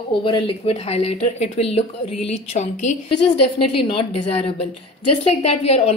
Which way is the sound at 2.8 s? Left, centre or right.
Left.